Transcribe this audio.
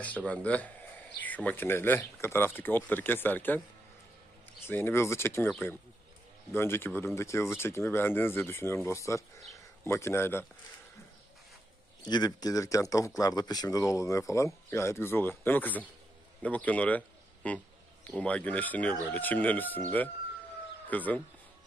İşte ben de şu makineyle arka taraftaki otları keserken size yeni bir hızlı çekim yapayım. Bir önceki bölümdeki hızlı çekimi beğendiniz diye düşünüyorum dostlar. Makineyle gidip gelirken tavuklar da peşimde dolanıyor falan. Gayet güzel oluyor. Değil mi kızım? Ne bakıyorsun oraya? Hı. Umay güneşleniyor böyle çimlerin üstünde. Kızım.